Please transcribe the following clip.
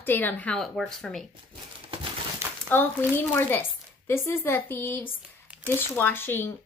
Update on how it works for me. Oh, we need more of this. This is the Thieves dishwashing.